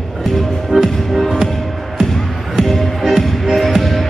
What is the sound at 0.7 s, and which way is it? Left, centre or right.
Music, centre.